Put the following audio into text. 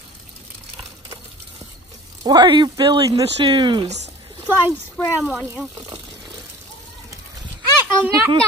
Why are you filling the shoes? So I spray them on you. I am not.